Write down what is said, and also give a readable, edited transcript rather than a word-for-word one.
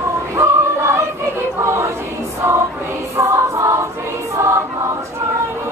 Roll like figgy pudding, so green, so malt, green, so malt.